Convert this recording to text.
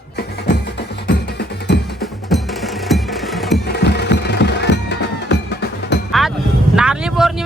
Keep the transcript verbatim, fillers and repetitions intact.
आज नारळी पौर्णिमा.